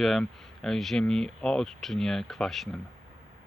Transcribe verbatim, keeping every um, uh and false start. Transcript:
Ziemi o odczynie kwaśnym.